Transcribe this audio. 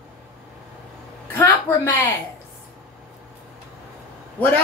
Compromise. Whatever.